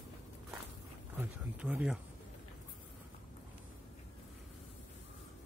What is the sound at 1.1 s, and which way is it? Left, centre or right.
Speech, centre.